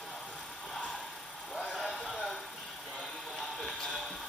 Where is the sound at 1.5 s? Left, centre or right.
Centre.